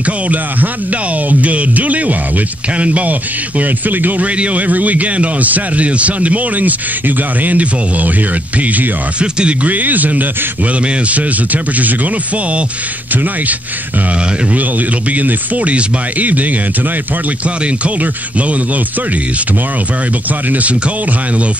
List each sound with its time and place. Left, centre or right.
0.0 s a man's voice: right
4.4 s a man's voice: right
9.2 s speech: right
9.7 s a man's voice: right
13.1 s a man's voice: right
17.6 s a man's voice: right
20.4 s a man's voice: right